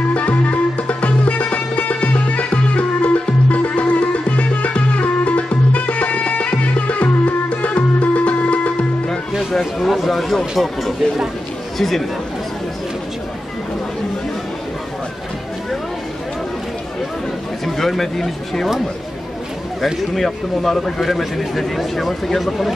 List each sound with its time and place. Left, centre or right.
0.1 s music: left
9.5 s a sound: centre
9.8 s a sound: centre
10.6 s a man's voice: centre
17.6 s a man's voice: centre
19.8 s speech: centre
21.0 s a man's voice: centre